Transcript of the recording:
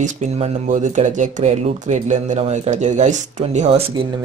Spin பண்ணும்போது கிடைச்ச loot கிரேட்லேருந்து நமக்கு கிடைச்சது கைஸ். 20 ஹவர்ஸ்க்கு இன்னும்.